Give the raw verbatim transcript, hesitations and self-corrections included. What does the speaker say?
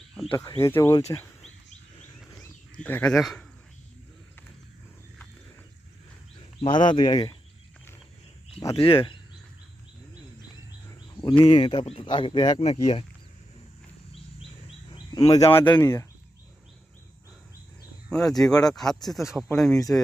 ওটা খেয়েছে বলছে, দেখা যাক। বাঁধা তুই আগে বাঁধিয়ে ও নিয়ে তারপর তো আগে দেখ না কি হয়। জামাই ধারে নিয়ে যা। ওরা যে কটা খাচ্ছে তো সব কটাই মিস হয়ে।